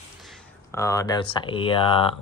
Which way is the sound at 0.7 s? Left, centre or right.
Centre.